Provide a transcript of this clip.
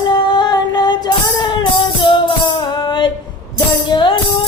ચરણ જોવાય, ધન્ય.